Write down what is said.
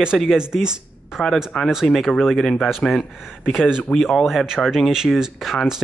I said, you guys, these products honestly make a really good investment because we all have charging issues constantly.